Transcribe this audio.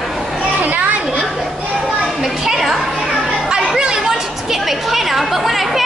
Kanani, McKenna. I really wanted to get McKenna, but when I found